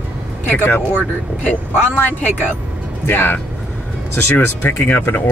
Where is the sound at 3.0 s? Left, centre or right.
Left.